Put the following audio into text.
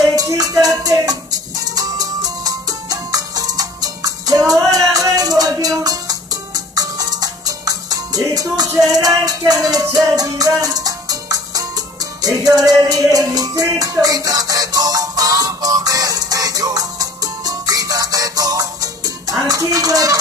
Quítate, que ahora vengo yo, y tú serás el que me seguirá. Y yo le dije, mi Cristo, quítate tú pa' ponerme yo, quítate tú. Aquí yo.